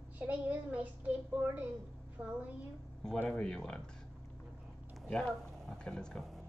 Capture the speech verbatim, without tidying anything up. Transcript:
Should I use my skateboard and follow you? Whatever you want. Yeah? Go. Okay, let's go.